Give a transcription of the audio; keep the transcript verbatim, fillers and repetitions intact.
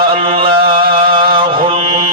আল্লাহুম্মা।